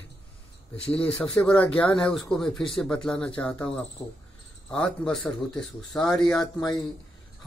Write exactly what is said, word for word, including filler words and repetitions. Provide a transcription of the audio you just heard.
इसीलिए सबसे बड़ा ज्ञान है, उसको मैं फिर से बतलाना चाहता हूँ आपको। आत्मवत्सर्वभूतेषु, सारी आत्माएं।